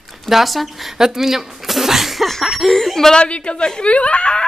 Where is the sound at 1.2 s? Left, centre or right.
Centre.